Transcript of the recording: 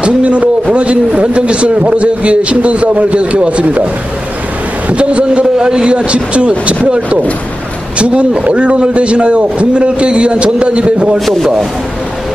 국민으로 무너진 헌정질서를 바로 세우기 위해 힘든 싸움을 계속해왔습니다. 부정선거를 알리기 위한 집회활동, 죽은 언론을 대신하여 국민을 깨기 위한 전단지 배포 활동과